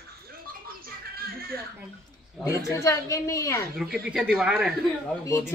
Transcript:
पीछे जाके नहीं है, ध्रुव के पीछे दीवार है। पीछे।